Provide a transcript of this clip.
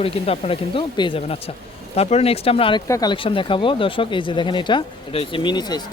করে কিন্তু আপনারা কিন্তু পেয়ে যাবেন। আচ্ছা, তারপরে নেক্সট আমরা আরেকটা কালেকশন দেখাবো দর্শক। এই যে দেখেন এটা, এটা হচ্ছে মিনি সাইজ।